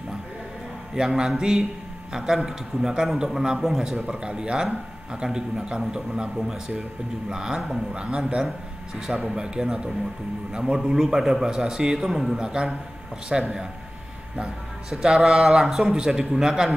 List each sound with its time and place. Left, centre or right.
0.9 s a man's voice: centre
4.0 s speech: right
9.2 s speech: centre
12.4 s speech: centre
14.9 s speech: centre